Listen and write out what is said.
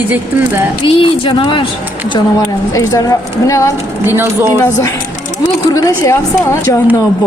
Diyecektim de. Bir canavar. Canavar yalnız. Ejderha. Bu ne lan? Dinozor. Dinozor. Bunu kurguda şey yapsana. Canavar.